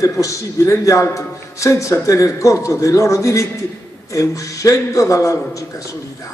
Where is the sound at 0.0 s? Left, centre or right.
Left.